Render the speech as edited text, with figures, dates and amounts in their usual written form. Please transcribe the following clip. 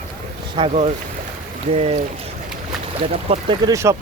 সাগর, যেটা প্রত্যেকেরই স্বপ্ন।